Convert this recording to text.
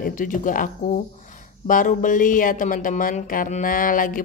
Itu juga aku baru beli ya teman-teman, karena lagi